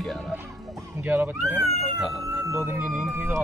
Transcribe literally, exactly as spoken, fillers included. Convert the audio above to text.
ग्यारह ग्यारह बज चुके हैं। हाँ। दो दिन की नींद थी तो।